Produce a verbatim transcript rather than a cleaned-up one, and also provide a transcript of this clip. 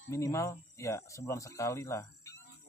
Minimal ya sebulan sekali lah.